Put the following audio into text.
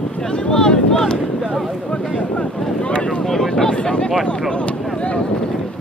Ei kuulu itse mitään. Vaihto.